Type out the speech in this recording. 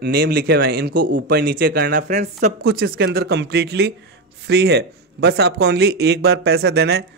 Name लिखे हुए हैं इनको ऊपर नीचे करना, फ्रेंड्स सब कुछ इसके अंदर कम्प्लीटली फ्री है। बस आपको ओनली एक बार पैसा देना है।